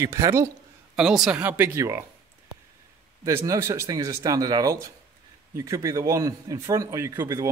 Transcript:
You pedal, and also how big you are. There's no such thing as a standard adult. You could be the one in front or you could be the one